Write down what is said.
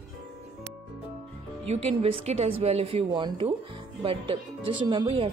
You can whisk it as well if you want to, but just remember you have